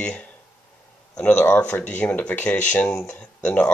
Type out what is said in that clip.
Another R for dehumidification, then the